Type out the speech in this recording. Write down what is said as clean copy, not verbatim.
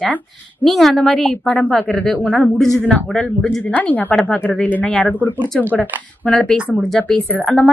நீங்கள் அந்த மாதிரி படம் பார்க்குறது உங்களால் முடிஞ்சதுன்னா, உடல் முடிஞ்சதுன்னா நீங்கள் படம் பார்க்குறது, இல்லைன்னா யாராவது கூட பிடிச்சவங்க கூட உங்களால் பேச முடிஞ்சால் பேசுறது, அந்த மாதிரி.